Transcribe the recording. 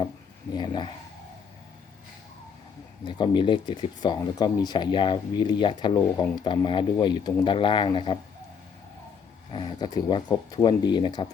เนี่ยนะ แล้วก็มีเลข 72 แล้วก็มีฉายาวิริยะทโลของหลวงตาม้าด้วยอยู่ตรงด้านล่างนะครับ ก็ถือว่าครบถ้วนดีนะครับ